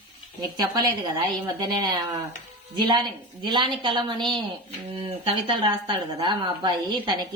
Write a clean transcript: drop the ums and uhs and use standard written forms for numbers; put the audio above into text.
మీకు చెప్పలేదు కదా, ఈ మధ్యనే జిలాని కలం అని కవితలు రాస్తాడు కదా మా అబ్బాయి. తనకి.